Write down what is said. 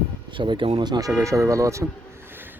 সবাই কেমন আছেন? আশা করি সবাই ভালো আছেন।